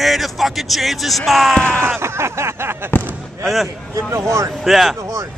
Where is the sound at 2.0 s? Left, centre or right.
Right.